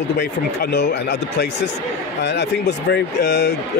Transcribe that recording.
The way from Kano and other places. And I think it was very